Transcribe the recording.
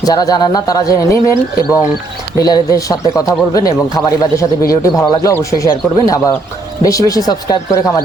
যারা জানেন না তারা জেনে নেবেন এবং ডিলারদের সাথে কথা বলবেন এবং খামারিবাদের সাথে ভিডিওটি ভালো লাগলে অবশ্যই শেয়ার করবেন। আবার বেশি বেশি সাবস্ক্রাইব করে খামার।